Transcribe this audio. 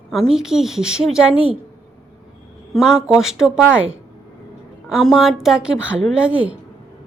আমি কি হিসেব জানি? মা কষ্ট পায়, আমার তাকে ভালো লাগে।